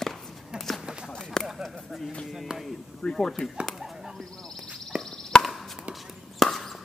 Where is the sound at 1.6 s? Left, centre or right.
Centre.